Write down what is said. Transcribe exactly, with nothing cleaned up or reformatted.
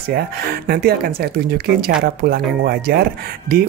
Ya. Nanti akan saya tunjukin cara pulang yang wajar di.